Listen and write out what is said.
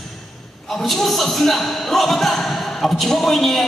А почему, собственно, робота? А почему бы и нет?